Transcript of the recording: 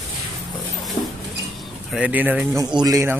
Ready na rin yung uli ng